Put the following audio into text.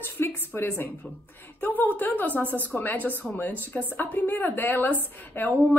Netflix, por exemplo. Então, voltando às nossas comédias românticas, a primeira delas é uma